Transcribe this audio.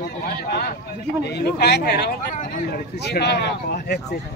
लड़की।